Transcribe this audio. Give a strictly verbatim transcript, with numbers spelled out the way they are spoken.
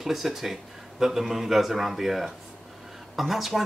Simplicity that the moon goes around the Earth. And that's why